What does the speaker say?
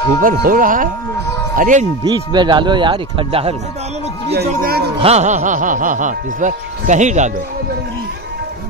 ऊपर हो रहा है। अरे बीच में डालो यार, खड्डाहर में। हाँ हाँ हाँ हाँ हाँ हाँ, इस पर कहीं डालो।